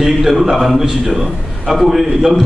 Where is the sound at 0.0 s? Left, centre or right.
Centre.